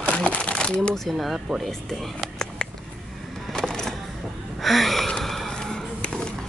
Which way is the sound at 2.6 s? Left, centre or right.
Left.